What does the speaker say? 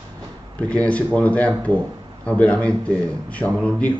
perché nel secondo tempo ha veramente, diciamo, non dico